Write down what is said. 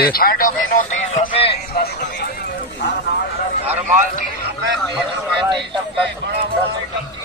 छाटो 30 रुपए, हर माल 30 रुपए, 30 रुपए, 30 रुपए।